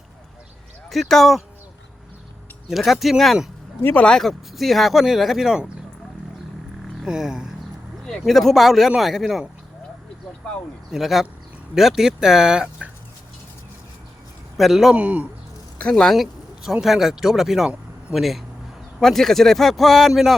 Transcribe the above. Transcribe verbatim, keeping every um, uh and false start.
คือเก่า นี่แหละครับทีมงานมีปลาหลายกับสี่หาคนนี่แหละครับพี่น้อง เออ มีแต่ผู้บ่าวเหลือหน่อยครับพี่น้อง นี่แหละครับเหลือติดแต่ เป็นล่มข้างหลังสองแผ่นก็จบแล้วพี่น้องมื้อนี้ วันที่ก็จะได้พักผ่อนพี่น้อง